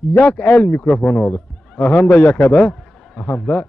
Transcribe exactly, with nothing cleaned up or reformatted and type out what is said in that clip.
Yak el mikrofonu olur. Ahan da yakada, ahan da.